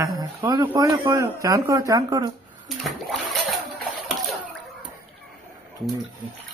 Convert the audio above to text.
করো করো করো, চান করো চান করো। তুমি।